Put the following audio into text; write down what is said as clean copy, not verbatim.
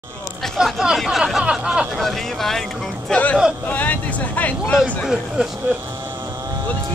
Jeg kan hive en gang til. Det er en ting som er helt frelse. Og det